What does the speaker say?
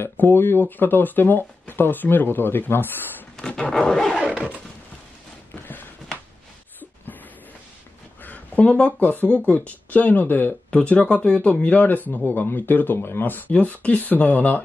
こういう置き方をしても蓋を閉めることができます。このバッグはすごくちっちゃいので、どちらかというとミラーレスの方が向いてると思います。ヨスキッスのような